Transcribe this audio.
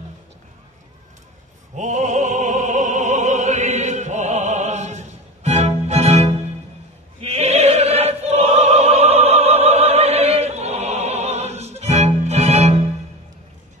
Folytasd! Kérlek, folytasd!